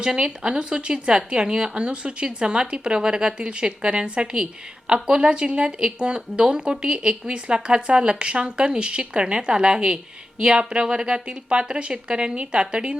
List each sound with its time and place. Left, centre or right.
0.0 s speech: right